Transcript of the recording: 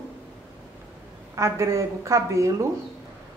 Agrego cabelo.